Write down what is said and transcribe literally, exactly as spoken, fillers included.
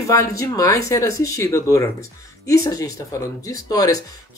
Vale demais ser assistida, Doramas. E se a gente está falando de histórias